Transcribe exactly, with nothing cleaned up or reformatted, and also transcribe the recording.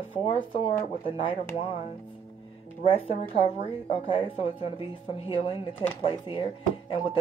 Four of Swords with the Knight of Wands. Rest and recovery, okay? So it's gonna be some healing to take place here. And with the